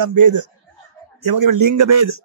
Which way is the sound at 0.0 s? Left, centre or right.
Right.